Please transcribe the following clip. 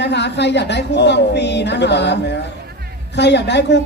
นะคะ ใครอยากได้คูปองฟรีนะคะ ไปดูหมอลำเลยฮะ ใครอยากได้คู